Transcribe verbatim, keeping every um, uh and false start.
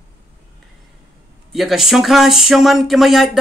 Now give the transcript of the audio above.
Ya ka shongkha shongman ke mayai.